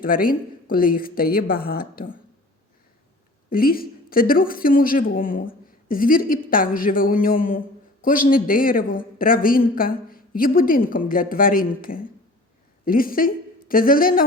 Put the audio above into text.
Тварин, коли їх стає багато. Ліс – це друг всьому живому, звір і птах живе у ньому, кожне дерево, травинка є будинком для тваринки. Ліси – це зелена.